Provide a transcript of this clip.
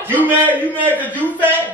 You mad? You mad because you fat?